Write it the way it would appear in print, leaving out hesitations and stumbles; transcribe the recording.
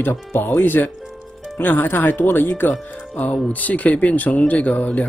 比较薄一些。那它还多了一个武器，可以变成这个两。